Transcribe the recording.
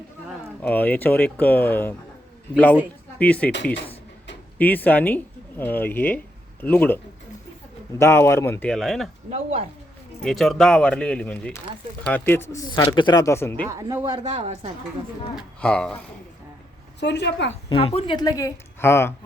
याच्यावर एक blouse piece आहे, पीस पीस आणि हे लुगडं 10 वार म्हणते याला, आहे ना? 9 वार. याच्यावर 10 वार लिहिली म्हणजे हा तेच सारखंच राहत असेल ते. 9 वार 10 वार सारखंच असतं. हा. सोनू बाप्पा, कापून घेतलं की? हा.